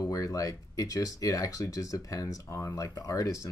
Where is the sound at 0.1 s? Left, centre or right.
Left.